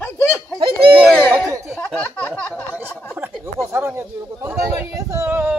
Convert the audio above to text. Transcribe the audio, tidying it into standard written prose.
화이팅! 요거 사랑해줘. 요거 건강을 위해서.